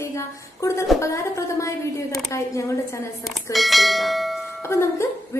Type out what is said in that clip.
ചെയ്യുക. കൂടുതൽ ഉപകാരപ്രദമായ വീഡിയോകൾക്കായി ഞങ്ങളുടെ ചാനൽ സബ്സ്ക്രൈബ് ചെയ്യുക. അപ്പൊ നമുക്ക്